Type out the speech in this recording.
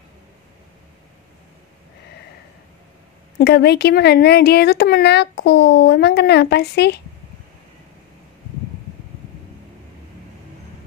Gak baik gimana? Dia itu temen aku. Emang kenapa sih?